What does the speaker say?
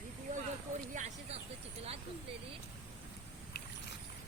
ही दिवसभर पोर ही अशीच असते चिखलात बसलेली.